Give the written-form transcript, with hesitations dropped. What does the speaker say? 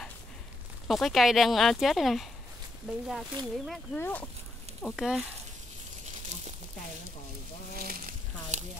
Một cái cây đang chết đây này. Đi ra kia nghỉ mát xíu. Ok. Cái cây nó còn có hai cái.